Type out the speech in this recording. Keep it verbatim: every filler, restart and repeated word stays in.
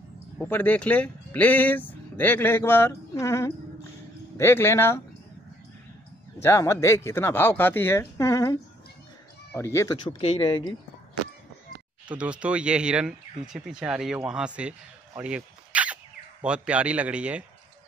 ऊपर देख ले प्लीज़, देख ले एक बार, देख लेना, जा मत देख, इतना भाव खाती है। और ये तो छुप के ही रहेगी। तो दोस्तों ये हिरन पीछे पीछे आ रही है वहाँ से, और ये बहुत प्यारी लग रही है।